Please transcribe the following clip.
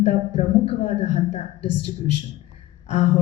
ಪ್ರಮುಖವಾದ ಹಂತ ಡಿಸ್ಟ್ರಿಬ್ಯೂಷನ್. ಆ.